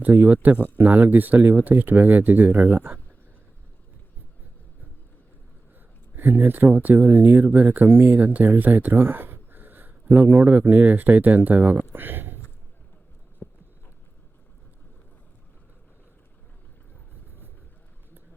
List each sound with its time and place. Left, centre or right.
0.0 s speech: right
6.1 s speech: right